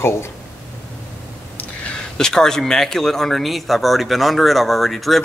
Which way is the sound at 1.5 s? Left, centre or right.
Left.